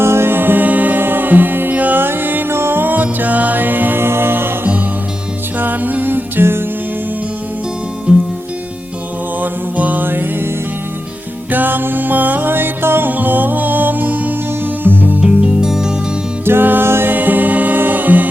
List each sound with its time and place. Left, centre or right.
0.0 s music: right
4.0 s music: right
8.1 s music: centre
9.4 s music: right
11.5 s music: right
13.1 s music: right
15.2 s music: centre
16.5 s music: right
17.1 s music: right